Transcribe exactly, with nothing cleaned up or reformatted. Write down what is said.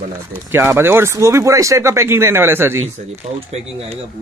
बनाते हैं। क्या बात है। और वो भी पूरा इस टाइप का पैकिंग रहने वाला है सर जी। जी सर, ये पाउच पैकिंग आएगा।